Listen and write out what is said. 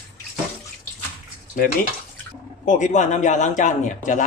แบบนี้ ก็คิดว่าน้ำยาล้างจานเนี่ยจะล้าง